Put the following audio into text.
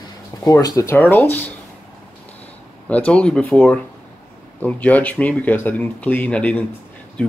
Of course, the turtles. I told you before, don't judge me because I didn't clean, I didn't do